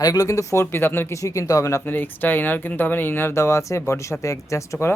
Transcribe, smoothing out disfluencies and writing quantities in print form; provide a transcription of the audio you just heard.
আর এগুলো কিন্তু 4 পিস, আপনার কিছুই কিনতে হবে না, আপনার এক্সট্রা ইনার কিনতে হবে না, ইনার দেওয়া আছে, বডির সাথে অ্যাডজাস্ট করা।